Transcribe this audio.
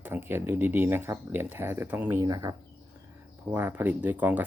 สังเกตดูดีๆนะครับ เหรียญแท้จะต้องมีนะครับ เพราะว่าผลิตโดยกอง